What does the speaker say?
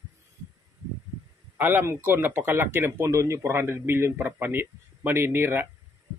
Alam ko napakalaki ng pondo niyo, 400 million para maninira.